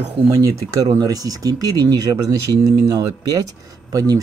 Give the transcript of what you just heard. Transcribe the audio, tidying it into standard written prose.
Вверху монеты корона Российской империи, ниже обозначение номинала 5, под ним.